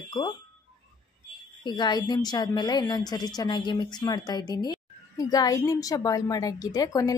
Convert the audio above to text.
ಈಗ 5 ನಿಮಿಷ ಆದಮೇಲೆ ಇನ್ನೊಂದು ಸರಿ ಚೆನ್ನಾಗಿ ಮಿಕ್ಸ್ ಮಾಡ್ತಾ ಇದ್ದೀನಿ. ಈಗ 5 ನಿಮಿಷ ಬಾಯ್ಲ್ ಮಾಡಾಗಿದೆ. ಕೊನೆ.